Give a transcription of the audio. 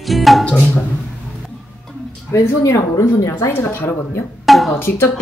너무 작은 거 아니야? 왼손이랑 오른손이랑 사이즈가 다르거든요. 그래서 직접.